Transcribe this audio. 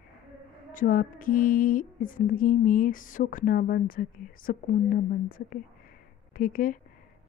जो आपकी ज़िंदगी में सुख ना बन सके, सुकून ना बन सके, ठीक है।